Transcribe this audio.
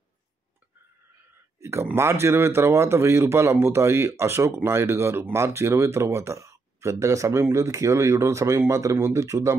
ఇక మార్చి 20 తర్వాత 1000 రూపాయలు అమ్ముతాయి అశోక్ నాయుడు గారు. మార్చి 20 తర్వాత పెద్దగా సమయం లేదు, కేవలం 7 రోజుల సమయం మాత్రమే ఉంది. చూద్దాం.